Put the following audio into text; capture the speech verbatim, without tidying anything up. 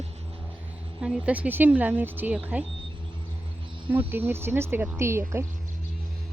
आणि तसली शिमला मिरची एक आहे, मोठी मिरची नसते का ती एक आहे.